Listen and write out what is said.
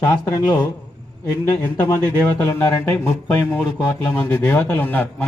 శాస్త్రంలో ఎంతమంది దేవతలు ఉన్నారంటే 33 కోట్ల మంది దేవతలు ఉన్నారు.